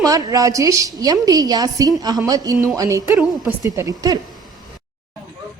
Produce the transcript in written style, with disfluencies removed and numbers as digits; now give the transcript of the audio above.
Kumar, Rajesh, MD Yaseen Ahmed ಇನ್ನೂ ಅನೇಕರು ಉಪಸ್ಥಿತರಿದ್ದರು.